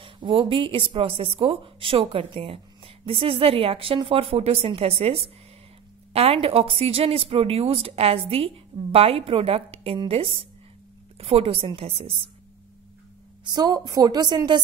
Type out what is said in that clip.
वो भी इस process को show करते हैं। This is the reaction for photosynthesis and oxygen is produced as the by product in this photosynthesis. So photosynthesis.